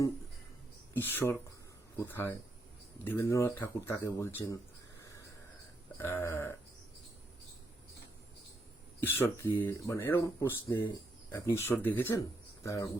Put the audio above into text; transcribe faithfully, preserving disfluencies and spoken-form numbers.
ঈশ্বর কোথায়? দেবেন্দ্রনাথ ঠাকুর তাকে বলছেন, ঈশ্বরকে, মানে এরকম প্রশ্নে আপনি ঈশ্বর দেখেছেন? তার।